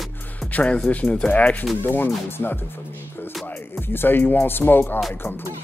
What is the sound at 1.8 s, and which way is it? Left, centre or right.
Speech, left.